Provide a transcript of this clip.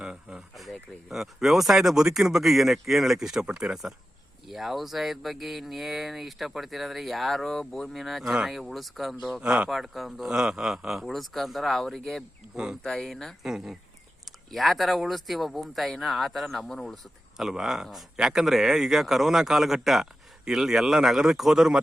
ಅರ್ಧ ಎಕರೆ ಇದೆ. ವ್ಯವಸಾಯದ ಬದುಕಿನ ಬಗ್ಗೆ ಏನ್ ಹೇಳಕ್ ಇಷ್ಟಪಡ್ತೀರಾ ಸರ್? ವ್ಯವಸಾಯದ ಬಗ್ಗೆ ಇನ್ನೇನು ಇಷ್ಟಪಡ್ತೀರ ಅಂದ್ರೆ, ಯಾರು ಭೂಮಿನ ಚೆನ್ನಾಗಿ ಉಳಿಸ್ಕೊಂಡು ಕಾಪಾಡ್ಕೊಂಡು ಉಳಿಸ್ಕೊಂತಾರೋ ಅವರಿಗೆ ಭೂಮಿ ತಾಯಿನ ಯಾವ ತರ ಉಳಿಸ್ತೀವೋ ಭೂಮಿ ತಾಯಿನ ಆ ತರ ನಮ್ಮನ್ನು ಉಳಿಸುತ್ತೆ. ಅಲ್ವಾ? ಯಾಕಂದ್ರೆ ಈಗ ಕರೋನಾ ಕಾಲಘಟ್ಟ, ಇಲ್ಲಿ ಎಲ್ಲ ನಗರಕ್ಕೆ ಹೋದರು.